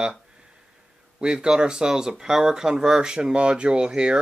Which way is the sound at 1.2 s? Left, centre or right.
Centre.